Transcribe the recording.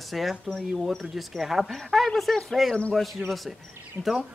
Certo e o outro diz que é errado. Ai, você é feio, eu não gosto de você. Então,